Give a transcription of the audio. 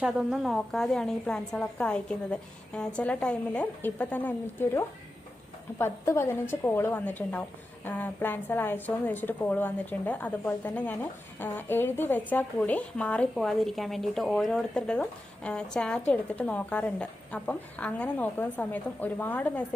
അതൊന്നും നോക്കാതെയാണ് ഈ പ്ലാന്റ്സുകളൊക്കെ അയക്കുന്നത്. ചില ടൈമിൽ ഇപ്പം തന്നെ എനിക്കൊരു 10-15 കോള് വന്നിട്ടുണ്ടാവും. പ്ലാന്റ്സുകൾ അയച്ചോന്ന് ചോദിച്ചിട്ട് കോള് വന്നിട്ടുണ്ട്. അതുപോലെ തന്നെ ഞാൻ എഴുതി വെച്ചാൽ കൂടി മാറിപ്പോവാതിരിക്കാൻ വേണ്ടിയിട്ട് ഓരോരുത്തരുടേതും ചാറ്റ് എടുത്തിട്ട് നോക്കാറുണ്ട്. അപ്പം അങ്ങനെ നോക്കുന്ന സമയത്തും ഒരുപാട് മെസ്സേജ്.